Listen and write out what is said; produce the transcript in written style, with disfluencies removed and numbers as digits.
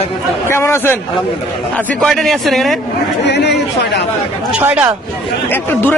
কেমন আছেন? আজকে কয়টা নিয়ে আসছেন এখানে? ছয়টা। একটু দূরে।